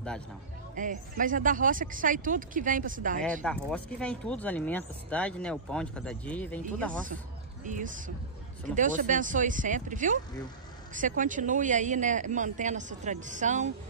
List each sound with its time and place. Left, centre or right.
0.7 s speech: right
3.4 s speech: centre
7.6 s speech: right